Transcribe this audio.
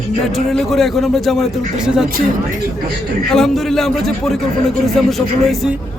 Metro রেলে করে এখন আমরা জামারাতের উদ্দেশ্যে যাচ্ছি। আলহামদুলিল্লাহ, আমরা যে পরিকল্পনা করেছি আমরা সফল হয়েছি।